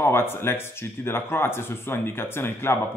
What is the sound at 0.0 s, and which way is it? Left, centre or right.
Speech, left.